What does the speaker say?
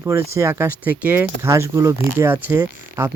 পড়েছে আকাশ থেকে, ঘাসগুলো ভিজে আছে।